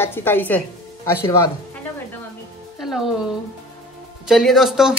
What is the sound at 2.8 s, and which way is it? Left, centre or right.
A woman's voice, centre.